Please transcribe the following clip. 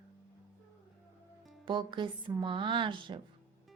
Поки смажив.